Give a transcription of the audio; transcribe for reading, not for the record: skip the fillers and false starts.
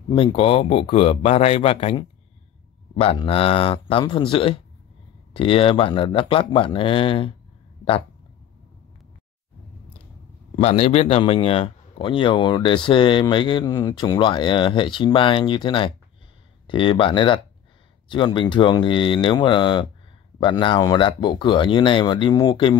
Mình có bộ cửa ba ray ba cánh bản 8,5 phân. Thì bạn ở Đắk Lắk bạn ấy đặt, bạn ấy biết là mình có nhiều DC mấy cái chủng loại hệ 93 như thế này thì bạn ấy đặt. Chứ còn bình thường thì nếu mà bạn nào mà đặt bộ cửa như này mà đi mua cây.